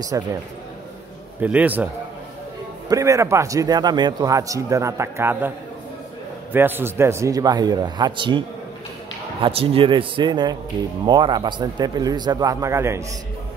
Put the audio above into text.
Esse evento. Beleza? Primeira partida em andamento, Ratinho dando atacada versus Dezinho de Barreira. Ratinho de Irecê, né? Que mora há bastante tempo em Luiz Eduardo Magalhães.